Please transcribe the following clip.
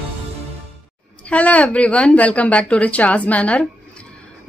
Hello everyone, welcome back to Richa's Manor.